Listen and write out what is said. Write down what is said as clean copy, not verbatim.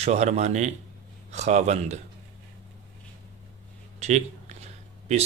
शौहर माने खावंद, ठीक।